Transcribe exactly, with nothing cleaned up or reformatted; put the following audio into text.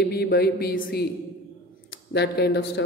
B by B C, that kind of stuff.